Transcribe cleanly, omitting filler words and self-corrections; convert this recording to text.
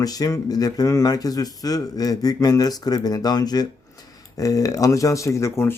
Konuşayım. Depremin merkez üssü Büyük Menderes Grabeni. Daha önce anlayacağınız şekilde konuşacağım.